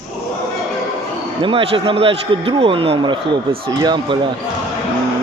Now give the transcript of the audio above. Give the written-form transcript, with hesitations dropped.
Немає зараз на майданчику другого номера хлопець Ямполя.